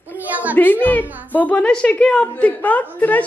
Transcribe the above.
Demir, babana şaka yaptık bak, tıraş.